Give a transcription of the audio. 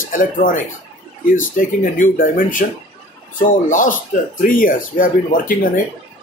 Electronics is taking a new dimension. So last 3 years we have been working on it.